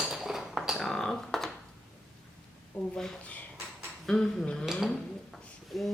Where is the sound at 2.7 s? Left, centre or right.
Left.